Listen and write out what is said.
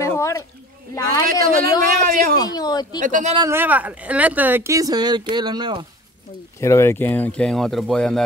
Mejor la Ale o yo, esta no es la nueva, viejo. Esta no es la nueva. El este de 15, el que es la nueva. Quiero ver quién otro puede andar.